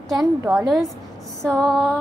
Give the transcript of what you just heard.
$10. So